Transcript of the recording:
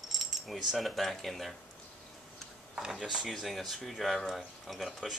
And we send it back in there. And just using a screwdriver, I'm going to push